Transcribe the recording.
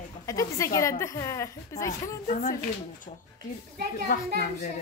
Hətta bizə gələndə, hə, bizə gələndə Anam vermir çox. Bir vaxtla verir.